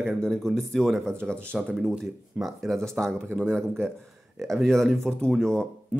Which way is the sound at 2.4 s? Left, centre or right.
Centre.